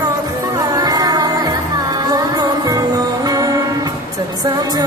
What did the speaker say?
หลงก็คือหลง เจ็บซ้ำ